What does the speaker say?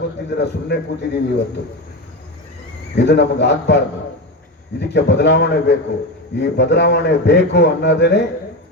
ಗೊತ್ತಿದ್ದೀರ, ಸುಮ್ಮನೆ ಕೂತಿದ್ದೀವಿ ಇವತ್ತು. ಇದು ನಮಗೆ ಆಗ್ಬಾರ್ದು. ಇದಕ್ಕೆ ಬದಲಾವಣೆ ಬೇಕು. ಈ ಬದಲಾವಣೆ ಬೇಕು ಅನ್ನೋದೇನೆ.